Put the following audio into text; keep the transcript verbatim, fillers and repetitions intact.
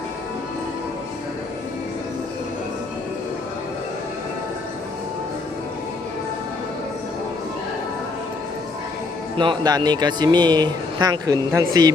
เนาะด้านนี้ก็สิมีทางขึ้นทั้งสี่